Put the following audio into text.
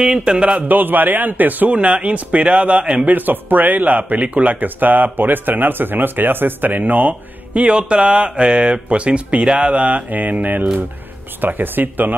Tendrá dos variantes, una inspirada en Birds of Prey, la película que está por estrenarse, si no es que ya se estrenó, y otra pues inspirada en el trajecito, ¿no?